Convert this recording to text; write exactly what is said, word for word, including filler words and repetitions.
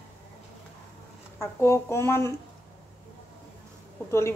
আকৌ অকণমান উতলিব।